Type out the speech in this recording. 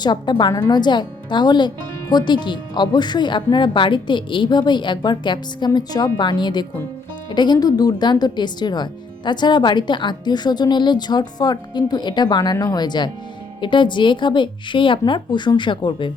চপটা বানানো যায়, তাহলে ক্ষতি কী? অবশ্যই আপনারা বাড়িতে এইভাবেই একবার ক্যাপসিকামের চপ বানিয়ে দেখুন, এটা কিন্তু দুর্দান্ত টেস্টের হয়। তাছাড়া বাড়িতে আত্মীয় স্বজন এলে ঝটফট কিন্তু এটা বানানো হয়ে যায়। এটা যে খাবে সেই আপনার প্রশংসা করবে।